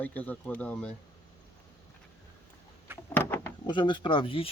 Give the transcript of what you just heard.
Wajkę zakładamy. Możemy sprawdzić.